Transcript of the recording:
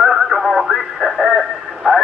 Comme on dit.